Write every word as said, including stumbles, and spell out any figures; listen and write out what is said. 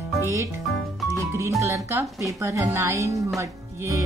Eight, ये green colour का paper है। नाइन, ये।